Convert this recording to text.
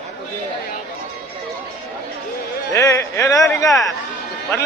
ಏ ಏನ ಲಿಂಗ.